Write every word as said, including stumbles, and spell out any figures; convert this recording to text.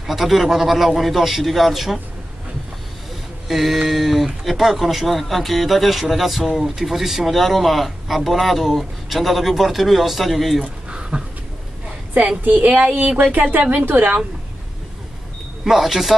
A tradurre quando parlavo con i Toshi di calcio. E, e poi ho conosciuto anche Takeshi, un ragazzo tifosissimo della Roma, abbonato, ci è andato più volte lui allo stadio che io. Senti, e hai qualche altra avventura? Ma c'è stato.